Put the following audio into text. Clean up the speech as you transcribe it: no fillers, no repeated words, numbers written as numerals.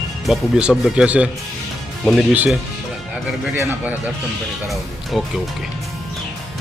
બાપુ બે શબ્દ કહેશે મંદિર વિશે. આગળ બેઠી એના પાછા દર્શન પછી કરાવજો. Okay okay.